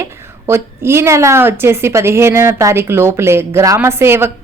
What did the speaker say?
ఈ నెల వచ్చేసి 15వ తారీఖు లోపలే గ్రామ సేవక్.